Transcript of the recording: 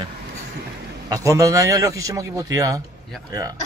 A ko me në një loki që më ki boti, ja? Ja. Ja.